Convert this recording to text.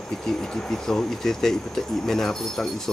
Pīti itipi so isese ipata imenā purutaṃ iso.